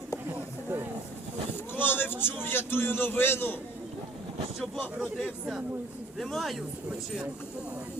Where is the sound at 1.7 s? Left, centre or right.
Left.